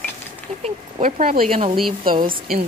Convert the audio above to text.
I think we're probably going to leave those in